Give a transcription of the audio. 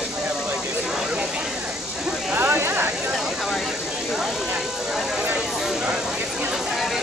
Oh yeah. How are you?